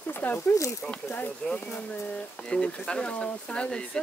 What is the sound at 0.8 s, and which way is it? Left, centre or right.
Speech, centre.